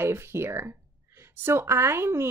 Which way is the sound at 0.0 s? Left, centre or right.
Right.